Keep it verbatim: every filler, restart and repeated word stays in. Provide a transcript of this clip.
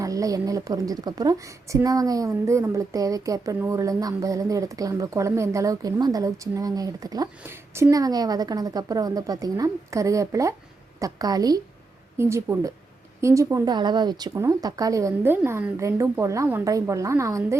நல்லா எண்ணெயில் பொரிஞ்சதுக்கப்புறம் சின்ன வெங்காயம் வந்து நம்மளுக்கு தேவைக்கேற்ப நூறுலேருந்து ஐம்பதுலேருந்து எடுத்துக்கலாம். நம்மளுக்கு குழம்பு எந்த அளவுக்கு வேணுமோ அந்த அளவுக்கு சின்ன வெங்காயம் எடுத்துக்கலாம். சின்ன வெங்காயம் வதக்கினதுக்கப்புறம் வந்து பார்த்திங்கன்னா கருவேப்பிலை, தக்காளி, இஞ்சி பூண்டு. இஞ்சி பூண்டு அளவாக வச்சுக்கணும். தக்காளி வந்து நான் ரெண்டும் போடலாம், ஒன்றையும் போடலாம். நான் வந்து.